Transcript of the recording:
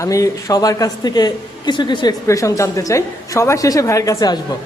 আমি সবার কাছ থেকে কিছু কিছু এক্সপ্রেশন জানতে চাই, সবার শেষে ভাইয়ের কাছে আসবো।